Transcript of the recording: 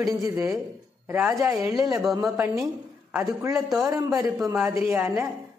விடிஞ்சுது. ராஜா எள்ளுல பொம்மை பண்ணி அதுக்குள்ள தோரம்பருப்பு மாதிரியான